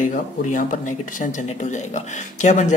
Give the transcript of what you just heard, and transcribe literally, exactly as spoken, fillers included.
और यहाँ पर negative sense generate हो जाएगा। क्या बन जाएगा?